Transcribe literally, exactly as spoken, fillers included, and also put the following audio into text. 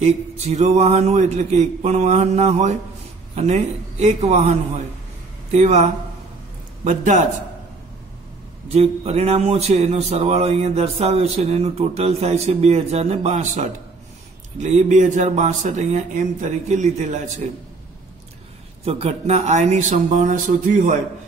એક જીરો વાહન હોય, એટલે કે એક પણ વાહન ના હોય, અને એક વાહન હોય તેવા બધા જ જે પરિણામો છે એનો સરવાળો અહીંયા દર્શાવ્યો છે અને એનું ટોટલ થાય છે બે હજાર ને બાસઠ. એટલે એ બે હજાર બાસઠ અહીંયા એમ તરીકે લીધેલા છે. તો ઘટના આઈની સંભાવના શોધવી હોય.